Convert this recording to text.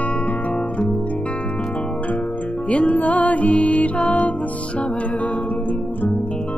In the heat of the summer.